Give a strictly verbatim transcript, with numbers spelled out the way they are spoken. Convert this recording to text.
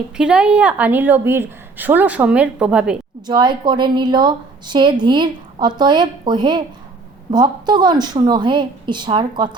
ফিরাইয়া আনিল বীর ষোল সোমের প্রভাবে। জয় করে নিল সে ধীর। অতএব ওহে ভক্তগণ, শুনহে ঈশার কথা।